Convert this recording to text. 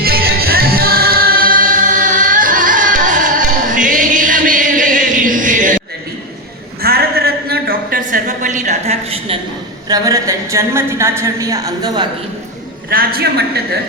ನೇಗಿಲ ಮೇಲೆ ನಿಂತಿರ. ಭಾರತ ರತ್ನ ಡಾಕ್ಟರ್ ಸರ್ವಪಲ್ಲಿ ರಾಧಾಕೃಷ್ಣನ್ ರವರ ಜನ್ಮ ದಿನಾಚರಣೆಯ ಅಂಗವಾಗಿ ರಾಜ್ಯ ಮಟ್ಟದ.